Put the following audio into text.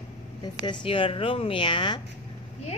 This is your room ya.